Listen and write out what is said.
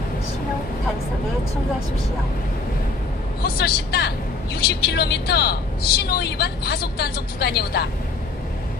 신호 단속에 주의하십시오. 헛솔 식당 60km 신호위반 과속 단속 구간이오다.